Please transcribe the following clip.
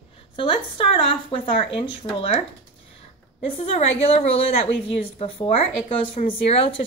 So let's start off with our inch ruler. This is a regular ruler that we've used before. It goes from 0 to